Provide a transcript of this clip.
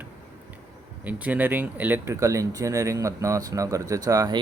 Engineering, electrical इंजिनिअरिंगमधनं असणं गरजेचं आहे.